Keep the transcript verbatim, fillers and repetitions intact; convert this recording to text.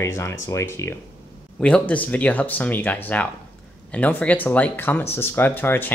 Is on its way to you. We hope this video helps some of you guys out. And don't forget to like, comment, subscribe to our channel.